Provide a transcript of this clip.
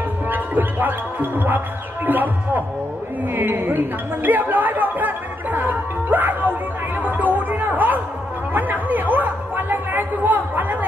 วับวับวับโอ้โห เรียบร้อยพระองค์ท่านไม่มีปัญหา เอาที่ไหนแล้วมึงดูนี่นะ มันหนังเหนียวอะ ฟันแรงๆสิวะฟันแ